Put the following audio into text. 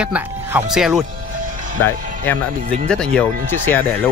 Lại hỏng xe luôn. Đấy, em đã bị dính rất là nhiều những chiếc xe để lâu.